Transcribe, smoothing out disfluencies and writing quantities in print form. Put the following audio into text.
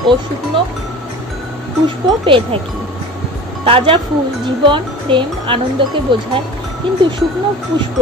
ও শুকনো পুষ্প পেয়ে থাকি। তাজা ফুল জীবন, প্রেম, আনন্দকে বোঝায়, কিন্তু শুকনো পুষ্প।